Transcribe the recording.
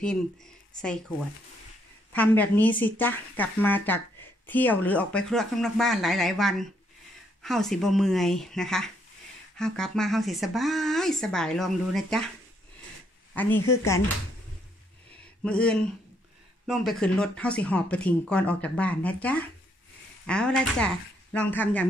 พิมพ์ใส่ขวด ทำแบบนี้สิจ๊ะ กลับมาจากเที่ยวหรือออกไปข้างนอกบ้านหลายๆ วัน เฮาสิบ่เมื่อยนะคะ เฮากลับมาเฮาสิสบายสบาย ลองดูนะจ๊ะ อันนี้คือกัน มื้ออื่นลงไปขึ้นรถ เฮาสิหอบไปทิ้งก่อนออกจากบ้านนะจ๊ะ เอาละจ้ะ ลองทำอย่าง